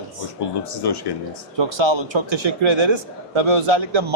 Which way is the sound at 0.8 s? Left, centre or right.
Left.